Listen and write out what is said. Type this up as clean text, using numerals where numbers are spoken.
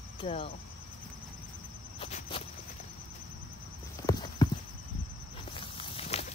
Still.